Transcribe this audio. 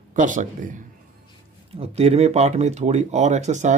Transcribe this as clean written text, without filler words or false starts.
कर सकते हैं। और 13वें पाठ में थोड़ी और एक्सरसाइज।